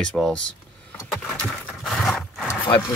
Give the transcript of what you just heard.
Baseballs. If I push